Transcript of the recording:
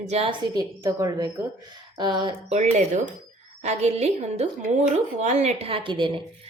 ಜಾಸ್ತಿ ತಗೊಳ್ಬೇಕು, ಒಳ್ಳೆಯದು. ಹಾಗೆ ಇಲ್ಲಿ ಒಂದು 3 ವಾಲ್ನಟ್ ಹಾಕಿದ್ದೇನೆ.